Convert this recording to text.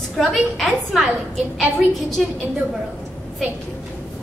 Scrubbing and smiling in every kitchen in the world. Thank you.